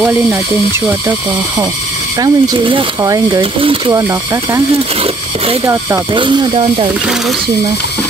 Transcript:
Qua lên nó trên chùa cho có hổ. Cán mình chỉ要khỏi người trên chùa nó cá cán ha. Cái đó tỏ bé nhau đòn đời cho cái gì mà.